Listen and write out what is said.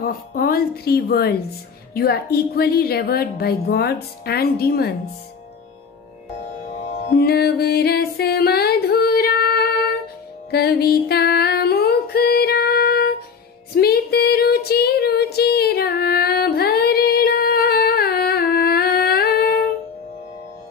Of all three worlds, you are equally revered by gods and demons. Navras Madhura Kavita Mukhra Smit Ruchi Ruchira Bharna.